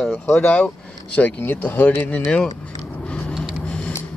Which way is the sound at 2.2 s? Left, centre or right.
Centre.